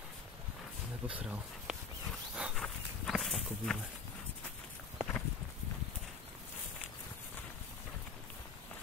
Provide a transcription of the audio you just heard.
Neposral. Ako blbé.